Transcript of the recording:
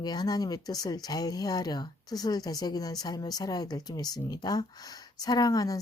하나님의 뜻을 잘 헤아려 뜻을 되새기는 삶을 살아야 될 줄 믿습니다. 사랑하는